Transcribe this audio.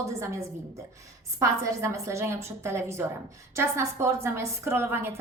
Zamiast windy, spacer zamiast leżenia przed telewizorem, czas na sport zamiast scrollowania.